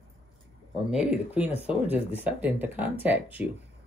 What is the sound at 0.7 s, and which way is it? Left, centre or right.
Speech, centre.